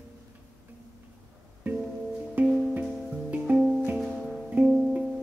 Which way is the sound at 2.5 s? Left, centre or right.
Centre.